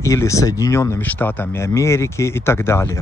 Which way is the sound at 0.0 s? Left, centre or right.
Centre.